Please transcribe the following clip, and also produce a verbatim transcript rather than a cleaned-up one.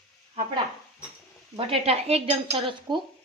આપણા બટેટા એકદમ સરસ કૂક.